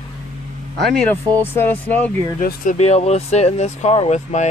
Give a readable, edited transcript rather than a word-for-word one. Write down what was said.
I need a full set of snow gear just to be able to sit in this car with my